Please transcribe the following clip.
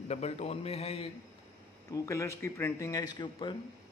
Double tone में है ये, 2 कलर्स की प्रिंटिंग है इसके ऊपर।